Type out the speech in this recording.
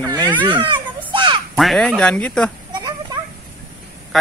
Amazing. Nggak bisa. Jangan gitu. Nggak dapet ah.